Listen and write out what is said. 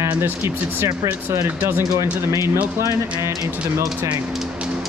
And this keeps it separate so that it doesn't go into the main milk line and into the milk tank.